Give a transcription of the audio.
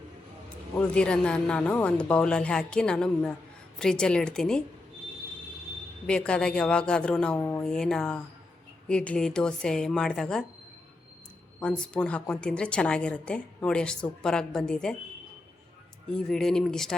ಉಳ್ದಿರೋದನ್ನ ನಾನು ಒಂದು ಬೌಲಲ್ಲಿ ಹಾಕಿ ನಾನು ಫ್ರಿಜ್ಜಲ್ಲಿ ಇಡ್ತೀನಿ. ಬೇಕಾದಾಗ ಯಾವಾಗಾದರೂ ನಾವು ಏನು ಇಡ್ಲಿ ದೋಸೆ ಮಾಡಿದಾಗ ಒಂದು ಸ್ಪೂನ್ ಹಾಕ್ಕೊಂಡು ತಿಂದರೆ ಚೆನ್ನಾಗಿರುತ್ತೆ. ನೋಡಿ, ಎಷ್ಟು ಸೂಪರಾಗಿ ಬಂದಿದೆ. ಈ ವಿಡಿಯೋ ನಿಮ್ಗೆ ಇಷ್ಟ.